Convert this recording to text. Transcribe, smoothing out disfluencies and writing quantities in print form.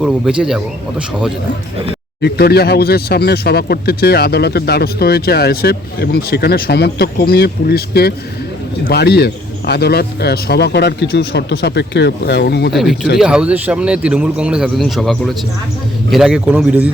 করবো, বেঁচে যাব, অত সহজ না। ভিক্টোরিয়া হাউসের সামনে সভা করতে চেয়ে আদালতের দ্বারস্থ হয়েছে আইএসএফ এবং সেখানে সমর্থক কমিয়ে পুলিশকে বাড়িয়ে আদালত সভা করার কিছু শর্ত সাপেক্ষে অনুমতি দিতে চাইছে। ভিক্টোরিয়া হাউসের সামনে তৃণমূল কংগ্রেস এতদিন সভা করেছে, এর আগে কোনো বিরোধী।